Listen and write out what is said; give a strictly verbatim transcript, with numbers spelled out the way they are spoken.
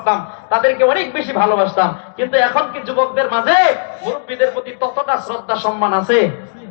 তাদেরকে অনেক বেশি ভালোবাসতাম। কিন্তু এখন কি যুবকদের মাঝে মুরব্বীদের প্রতি ততটা শ্রদ্ধা সম্মান আছে?